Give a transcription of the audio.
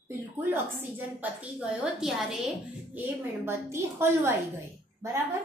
બિલકુલ ઓક્સિજન પતી ગયો ત્યારે એ મીણબત્તી હોલવાઈ ગઈ, બરાબર?